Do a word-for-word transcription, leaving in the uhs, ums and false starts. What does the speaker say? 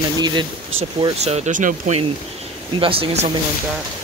Needed support, so there's no point in investing in something like that.